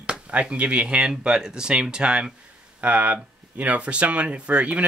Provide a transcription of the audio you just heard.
I can give you a hand, but at the same time, you know, for someone, for even